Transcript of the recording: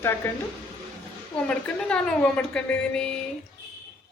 ಹಾಕೊಂಡು ಹೂವು ಮಾಡ್ಕೊಂಡು ನಾನು ಹೂವು ಮಾಡ್ಕೊಂಡಿದ್ದೀನಿ.